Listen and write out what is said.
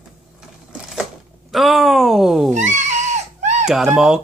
Oh! Got them all.